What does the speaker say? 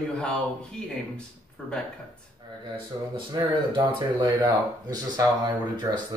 You how he aims for back cuts. Alright guys, so in the scenario that Dante laid out, this is how I would address